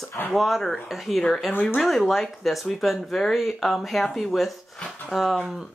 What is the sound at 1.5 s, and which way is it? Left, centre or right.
Speech, left.